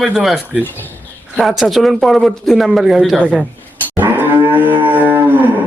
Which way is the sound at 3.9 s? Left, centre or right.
Right.